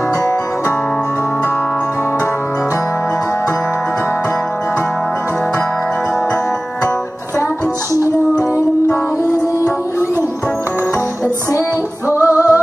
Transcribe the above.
Frappuccino in a magazine. Let's sing for.